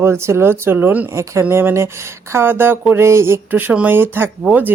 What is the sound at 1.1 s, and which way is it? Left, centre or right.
A woman's voice, right.